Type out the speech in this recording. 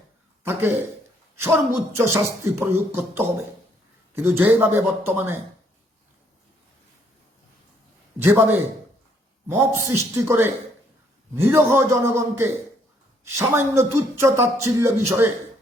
তাকে সর্বোচ্চ শাস্তি প্রয়োগ করতে হবে। কিন্তু যেভাবে বর্তমানে যেভাবে মব সৃষ্টি করে নিরহ জনগণকে সামান্য তুচ্ছ তাচ্ছিল্য বিষয়ে।